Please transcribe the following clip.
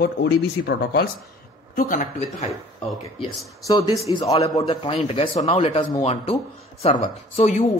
ODBC protocols to connect with Hive. Okay, yes. So this is all about the client, guys. So now let us move on to server. So you